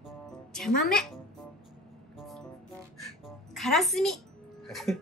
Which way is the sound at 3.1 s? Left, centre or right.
Centre.